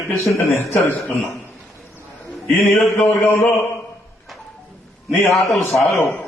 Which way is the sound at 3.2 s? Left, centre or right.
Left.